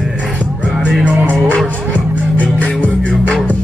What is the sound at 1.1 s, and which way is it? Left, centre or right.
Music, right.